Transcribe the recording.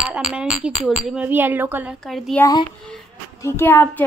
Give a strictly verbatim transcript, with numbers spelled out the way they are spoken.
अब मैंने इनकी ज्वेलरी में भी येलो कलर कर दिया है, ठीक है। आप।